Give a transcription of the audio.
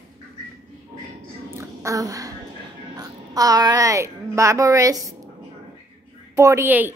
Alright, Barbarous 48.